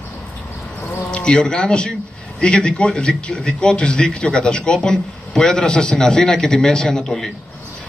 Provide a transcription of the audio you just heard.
Η οργάνωση είχε δικό της δίκτυο κατασκόπων που έδρασε στην Αθήνα και τη Μέση Ανατολή.